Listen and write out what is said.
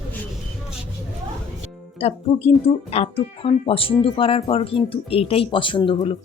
টাপ্পু কিন্তু এতক্ষণ পছন্দ করার পর কিন্তু এটাই পছন্দ হলো।